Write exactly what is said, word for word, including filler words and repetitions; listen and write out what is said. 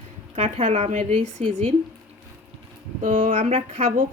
কাঁঠাল আমেরই সিজন, তো আমরা খাবো।